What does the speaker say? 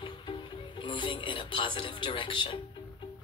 Moving in a positive direction.